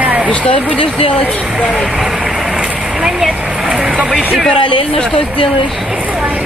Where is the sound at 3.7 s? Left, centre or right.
Centre.